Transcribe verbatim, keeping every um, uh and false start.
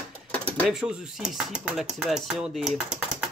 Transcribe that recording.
Même chose aussi ici pour l'activation des,